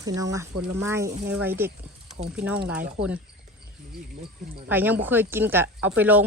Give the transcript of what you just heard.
พี่น้องอะผลไม้ในวัยเด็กของพี่น้องหลายคน ใผยังบ่เคยกินกะเอาไปลอง